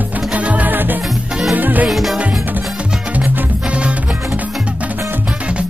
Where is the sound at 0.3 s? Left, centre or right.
Right.